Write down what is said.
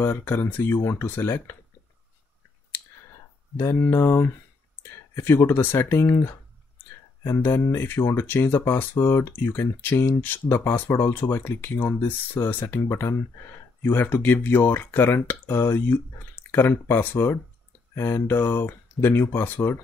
Currency you want to select. Then if you go to the setting, and then if you want to change the password, you can change the password also by clicking on this setting button. You have to give your current password and the new password.